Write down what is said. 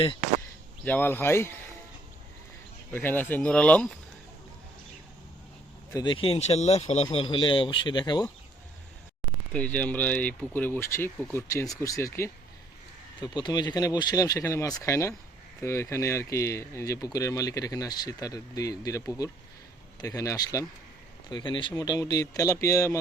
জামাল ভাই, ওইখানে আছে নুর আলম। তো দেখি ইনশাল্লাহ ফলাফল হলে অবশ্যই দেখাবো। তো এই যে আমরা এই পুকুরে বসছি, পুকুর চেঞ্জ করছি আর কি। তো প্রথমে যেখানে বসছিলাম সেখানে মাছ খায় না, তো এখানে আর কি যে পুকুরের মালিকের এখানে আসছি, তার দুইটা পুকুর, তো এখানে আসলাম। তো এখানে এসে মোটামুটি তেলাপিয়া।